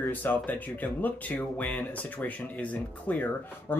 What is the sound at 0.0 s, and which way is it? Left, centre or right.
Speech, left.